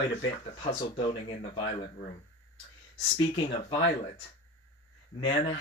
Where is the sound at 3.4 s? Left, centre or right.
Left.